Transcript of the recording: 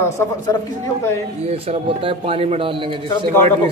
Surf किस लिए होता है? ये सर्फ होता है पानी में डाल लेंगे जिससे।